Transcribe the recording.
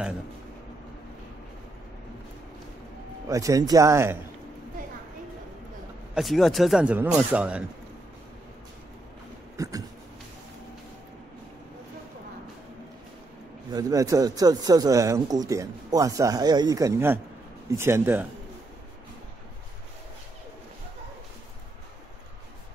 来了。我全家哎。啊，奇怪，车站怎么那么少人？有这边厕所也很古典，哇塞，还有一个你看以前的。